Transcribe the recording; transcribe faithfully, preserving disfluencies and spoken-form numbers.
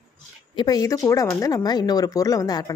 இப்போ இது கூட வந்து நம்ம இன்னொரு பொருளை வந்து ஆட் பண்ண.